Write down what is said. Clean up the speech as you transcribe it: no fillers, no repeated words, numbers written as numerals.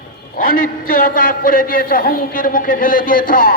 অনিশ্চয়তা করে দিয়েছ, হুমকির মুখে ফেলে দিয়েছ।